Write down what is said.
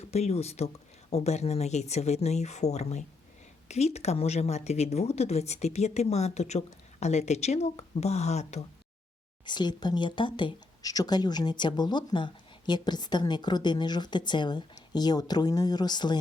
Пелюсток обернено-яйцевидної форми. Квітка може мати від 2 до 25 маточок, але тичинок багато. Слід пам'ятати, що калюжниця болотна, як представник родини жовтецевих, є отруйною рослиною.